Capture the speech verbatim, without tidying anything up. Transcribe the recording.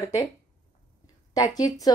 करते. त्याची चव.